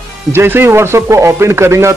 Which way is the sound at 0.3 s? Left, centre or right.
Right.